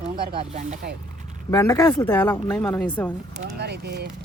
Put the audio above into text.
గోంగూర కాదు, బెండకాయ. బెండకాయ అసలు తేలా ఉన్నాయి మనం వేసామని. గోంగూర అయితే.